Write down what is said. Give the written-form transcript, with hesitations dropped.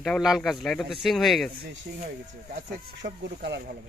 এটাও লাল কাজলা, এটা তো সিং হয়ে গেছে। জি, সিং হয়ে গেছে। আজকে সব গরু কালার ভালো।